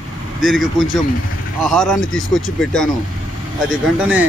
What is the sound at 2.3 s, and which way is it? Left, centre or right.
Speech, centre.